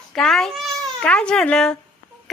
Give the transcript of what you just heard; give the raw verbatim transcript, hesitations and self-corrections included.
काय काय झालं?